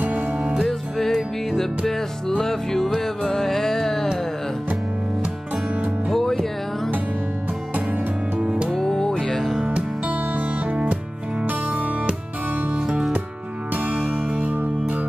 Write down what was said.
This may be the best love you've ever had. Oh yeah, oh yeah.